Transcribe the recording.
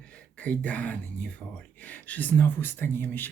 Kajdany niewoli, że znowu staniemy się.